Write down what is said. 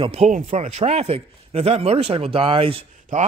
Pull in front of traffic. And if that motorcycle dies, the